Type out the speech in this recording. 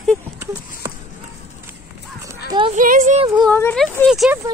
तो फ्रेंड्स ये वो मेरे पीछे।